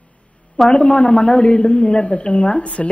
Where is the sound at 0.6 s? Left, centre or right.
Left.